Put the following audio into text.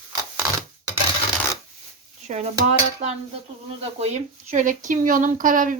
Şöyle baharatlarını da tuzunu da koyayım. Şöyle kimyonum, karabiberim.